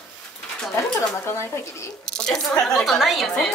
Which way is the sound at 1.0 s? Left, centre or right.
Left.